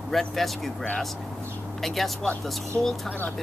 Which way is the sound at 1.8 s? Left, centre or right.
Centre.